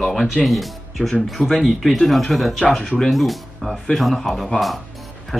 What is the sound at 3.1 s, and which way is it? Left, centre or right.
Speech, centre.